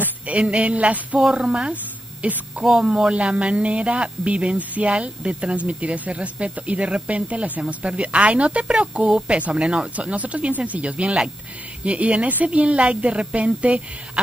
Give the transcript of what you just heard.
En las formas es como la manera vivencial de transmitir ese respeto y de repente las hemos perdido. Ay, no te preocupes, hombre, no, nosotros bien sencillos, bien light. Y en ese bien light de repente